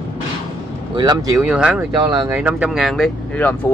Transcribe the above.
15 triệu như tháng thì cho là ngày 500 ngàn đi, đi làm phụ.